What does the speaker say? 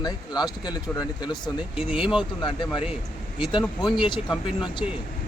లాస్ట్కి వెళ్ళి చూడండి, తెలుస్తుంది. ఇది ఏమవుతుందంటే మరి ఇతను ఫోన్ చేసి కంపెనీ నుంచి.